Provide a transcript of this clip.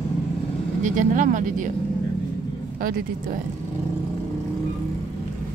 Jajan lama di dia. Oh, di ditu.